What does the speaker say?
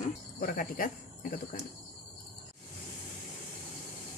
ගොරකා ටිකත් එකතු කරනවා.